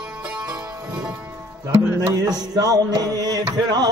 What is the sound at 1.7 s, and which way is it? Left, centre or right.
Music, right.